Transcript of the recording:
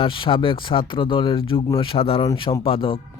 সাবেক ছাত্রদলের যুগ্ম সাধারণ সম্পাদক।